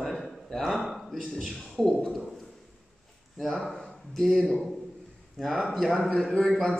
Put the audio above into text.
Ja, richtig hoch dort. Ja, Dehnung. Ja, die Hand will irgendwann